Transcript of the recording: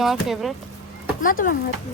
আমার ফেভারিট। মা, তোমার হাত।